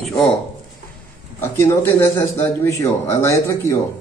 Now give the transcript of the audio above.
Ó, aqui não tem necessidade de mexer, ó. Ela entra aqui, ó.